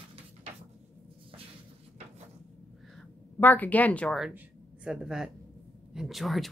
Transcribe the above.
Bark again, George, said the vet. And George